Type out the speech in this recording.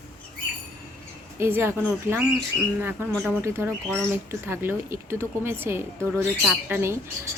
এই যে এখন উঠলাম, এখন মোটামুটি ধরো গরম একটু থাকলেও একটু তো কমেছে, তো রোদের তাপটা নেই।